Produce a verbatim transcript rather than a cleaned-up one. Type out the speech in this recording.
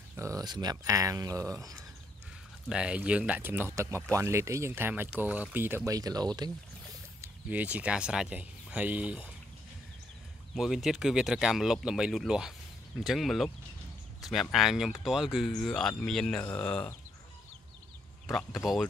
សម្រាប់អាងដែលយើងដាក់ចំណុះទឹកមួយពាន់លីត្រអីយើងថែមអាចម៍គោពីរទៅបីគីឡូទៅវាជាការស្រេចហើយហើយមួយវិញទៀតគឺវាត្រូវការម្លប់ដើម្បីលូតលាស់អញ្ចឹងម្លប់សម្រាប់អាងខ្ញុំផ្ទាល់គឺអត់មានប្រក់ដំបូល។